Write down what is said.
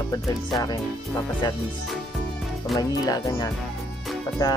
Padrive sa akin, papaservice. Pa Manila, ganyan. Pagka